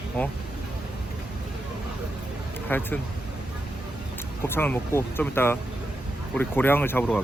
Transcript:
어? 하여튼 곱창을 먹고 좀 이따 우리 고량을 잡으러.